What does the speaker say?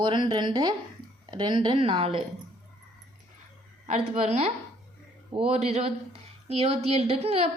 1 2 2 4. அடுத்து பாருங்கள், ஓர் 27 இருக்குங்க.